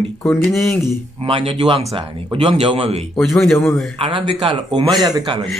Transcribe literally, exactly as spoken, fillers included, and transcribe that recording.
Kon gi nyingi. Manyo Ojwang' sani. Ojwang' ja Homa Bay. Ojwang' ja Homa Bay. An adhi kalo, Omari adhi kalo.